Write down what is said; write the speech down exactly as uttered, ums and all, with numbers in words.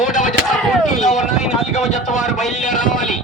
మూడవ జత పోటీలో ఉన్నాయి. నాలుగవ జత వారు బయలుదేరావాలి.